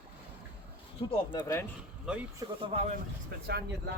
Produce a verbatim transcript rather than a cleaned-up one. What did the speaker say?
Cudowne wręcz. No i przygotowałem specjalnie dla